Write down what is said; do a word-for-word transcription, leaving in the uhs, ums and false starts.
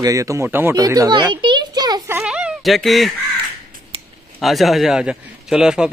गया, ये तो मोटा मोटा सी लग रहा है। जैकी आजा आजा आजा। चलो अरफा।